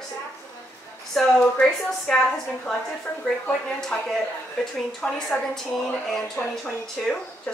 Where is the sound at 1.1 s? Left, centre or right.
Centre.